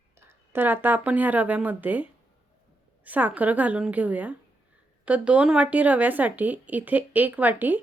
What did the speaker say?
तर आता आपण ह्या रव्यामध्ये साखर घालून घेऊया. तर 2 वाटी रव्यासाठी इथे 1 वाटी.